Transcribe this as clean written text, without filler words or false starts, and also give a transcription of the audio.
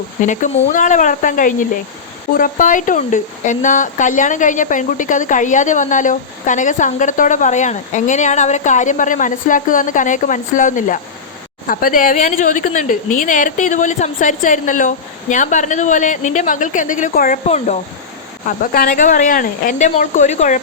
നിനക്ക് മൂന്നാളെ വളർത്താൻ കഴിഞ്ഞില്ലേ? ഉറപ്പായിട്ടും ഉണ്ട്. എന്നാ കല്യാണം കഴിഞ്ഞ പെൺകുട്ടിക്ക് അത് കഴിയാതെ വന്നാലോ? കനക സങ്കടത്തോടെ പറയാണ്. എങ്ങനെയാണ് അവരെ കാര്യം പറഞ്ഞ് മനസ്സിലാക്കുക എന്ന് കനകക്ക് മനസ്സിലാവുന്നില്ല. അപ്പൊ ദേവയാനി ചോദിക്കുന്നുണ്ട്, നീ നേരത്തെ ഇതുപോലെ സംസാരിച്ചായിരുന്നല്ലോ, ഞാൻ പറഞ്ഞതുപോലെ നിന്റെ മകൾക്ക് എന്തെങ്കിലും കുഴപ്പമുണ്ടോ? അപ്പൊ കനക പറയാണ്, എന്റെ മോൾക്ക് ഒരു കുഴപ്പം.